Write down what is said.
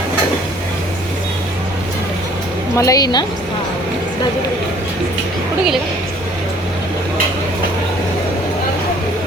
मलाई ना? कुठे गेले का?